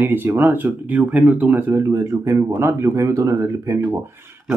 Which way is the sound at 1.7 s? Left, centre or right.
Right.